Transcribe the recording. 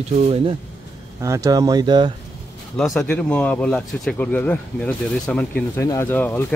पिठो हैन, आँटा, मैदा। ल साथीहरू, म अब लाग्छु चेकआउट गरेर, मेरो धेरै सामान किन्नु छैन आज हल्का।